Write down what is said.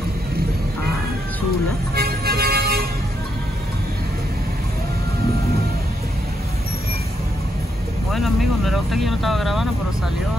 Ah, chula. Bueno, amigos, no era usted que yo lo estaba grabando, pero salió.